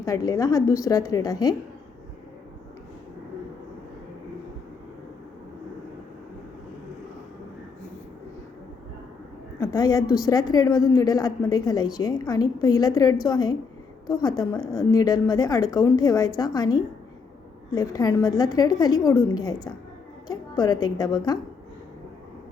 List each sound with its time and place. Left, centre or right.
0.0 s a woman's voice: centre
9.6 s a woman's voice: centre